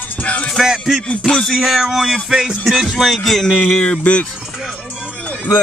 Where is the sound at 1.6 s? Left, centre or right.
Centre.